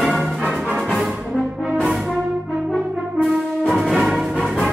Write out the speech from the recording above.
(no speech)